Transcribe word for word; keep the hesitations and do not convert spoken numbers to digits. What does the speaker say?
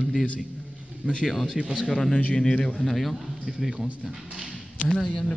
D C ماشي A C، parce que رانا نجينيريو حنايا les fréquences تاعنا هنايا.